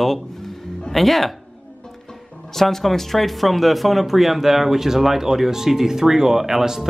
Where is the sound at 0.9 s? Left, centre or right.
Centre.